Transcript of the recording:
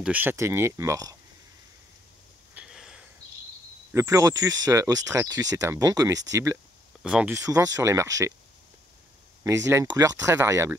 De châtaignier mort. Le Pleurotus ostreatus est un bon comestible, vendu souvent sur les marchés, mais il a une couleur très variable.